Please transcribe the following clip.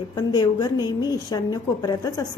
पण देवघर नेहमी ईशान्य कोपऱ्यातच असावे.